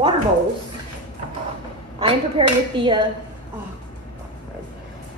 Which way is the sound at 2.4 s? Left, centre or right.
Centre.